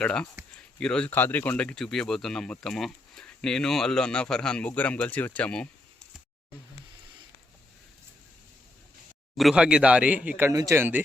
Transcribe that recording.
ఇక్కడ ఈరోజు ఖాద్రి కొండకి చూపించబోతున్నాం మొత్తము. నేను, అల్లు అన్న, ఫర్హాన్ ముగ్గురం కలిసి వచ్చాము. గృహకి దారి ఇక్కడ నుంచే ఉంది.